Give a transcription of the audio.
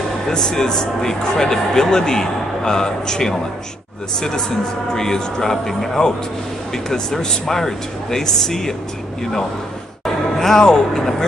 This is the credibility challenge. The citizenry is dropping out because they're smart. They see it, you know. Now in America,